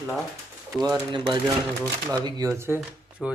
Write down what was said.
જુવાર અને બાજરાનો રોટલો આવી ગયો છે. જો.